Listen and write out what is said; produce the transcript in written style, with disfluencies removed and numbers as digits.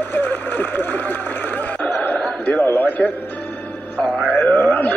Did I like it? I love